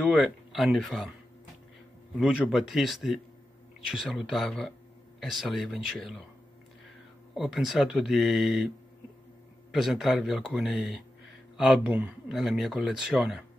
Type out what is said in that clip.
2 anni fa Lucio Battisti ci salutava e saliva in cielo. Ho pensato di presentarvi alcuni album nella mia collezione.